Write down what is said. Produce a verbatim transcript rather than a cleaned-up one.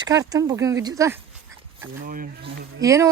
Çıkarttım bugün videoda. Yeni oyuncumuz. Yeni.